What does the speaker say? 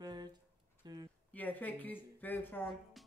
Yeah, thank you. Very fun.